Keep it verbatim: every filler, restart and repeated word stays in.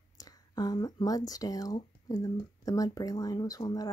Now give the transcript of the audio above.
Um, Mudsdale in the, the Mudbray line was one that